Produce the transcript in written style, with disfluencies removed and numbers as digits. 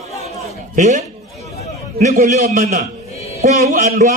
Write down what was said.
Ĩ? Nĩ kũlea ũmanya. Kwoou andũ aa.